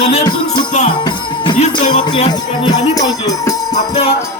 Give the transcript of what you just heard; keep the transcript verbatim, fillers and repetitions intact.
कलेतून सुद्धा हीच दैवत या ठिकाणी आली पाहिजे आपल्या.